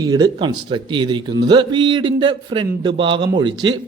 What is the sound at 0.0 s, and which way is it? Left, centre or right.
A man's voice, centre.